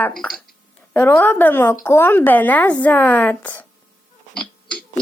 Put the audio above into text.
Робимо комбе назад.